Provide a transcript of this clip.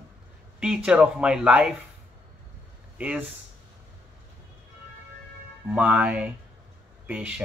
Teacher of my life is my patient.